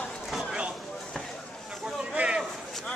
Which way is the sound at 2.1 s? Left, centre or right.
Right.